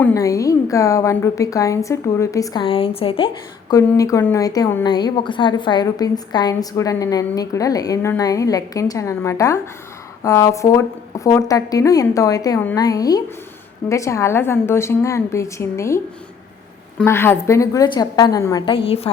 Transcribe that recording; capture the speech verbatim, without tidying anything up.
ఉన్నాయి. ఇంకా one rupee coins, two rupees coins అయితే కొన్ని కొన్ని అయితే ఉన్నాయి. ఒకసారి five rupees coins కూడా నేను అన్నీ కూడా ఎన్ని ఉన్నాయని లెక్కించాను అనమాట. ఫోర్ ఫోర్ థర్టీను ఎంతో అయితే ఉన్నాయి. ఇంకా చాలా సంతోషంగా అనిపించింది. మా హస్బెండ్కి కూడా చెప్పాను అనమాట ఈ ఫైవ్.